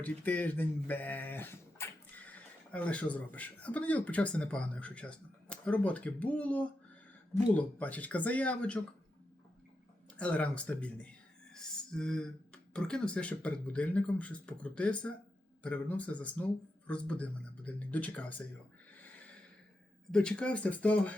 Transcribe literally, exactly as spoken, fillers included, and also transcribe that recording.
Тиждень, бе. Але що зробиш? А понеділок почався непогано, якщо чесно. Роботки було, було пачечка заявочок, але ранок стабільний. С- е, Прокинувся ще перед будильником, щось покрутився, перевернувся, заснув, розбудив мене будильник, дочекався його. Дочекався, встав.